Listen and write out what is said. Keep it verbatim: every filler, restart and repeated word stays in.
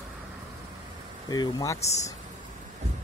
Aí o Max.